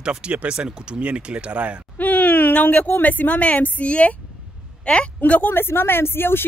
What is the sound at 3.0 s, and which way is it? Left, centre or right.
A woman's voice, left.